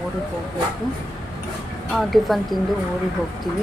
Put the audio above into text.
ಊರಿಗೆ ಹೋಗಬೇಕು. ಟಿಫನ್ ತಿಂದು ಊರಿಗೆ ಹೋಗ್ತೀವಿ.